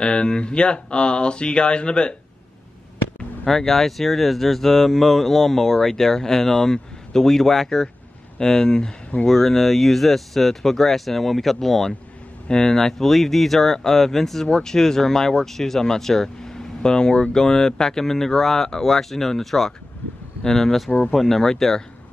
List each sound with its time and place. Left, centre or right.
0.0 s speech: left
3.4 s speech: centre
12.4 s speech: centre